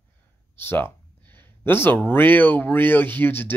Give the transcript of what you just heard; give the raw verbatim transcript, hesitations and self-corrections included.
So this is a real, real huge addition.